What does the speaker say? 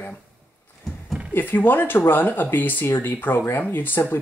If you wanted to run a B, C, or D program, you'd simply